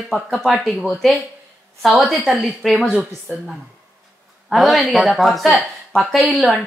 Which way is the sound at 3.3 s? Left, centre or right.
Right.